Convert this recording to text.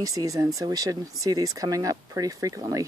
Season, so we should see these coming up pretty frequently.